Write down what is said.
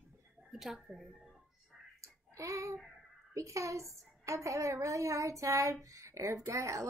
You talk for her. Because I'm having a really hard time and I've got a